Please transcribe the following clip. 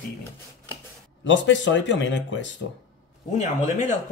Lo spessore più o meno è questo. Uniamo le mele al